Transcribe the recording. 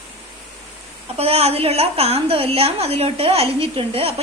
അപ്പോൾ അതിലുള്ള കാന്തമെല്ലാം അതിലോട്ട് അലിഞ്ഞിട്ടുണ്ട്. അപ്പോൾ